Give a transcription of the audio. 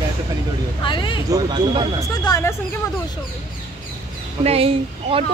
ऐसे फनी थोड़ी होता है। अरे जो उसका गाना सुन के मदहोश हो गई। नहीं और।